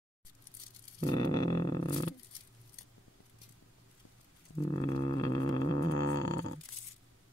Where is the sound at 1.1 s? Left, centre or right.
Centre.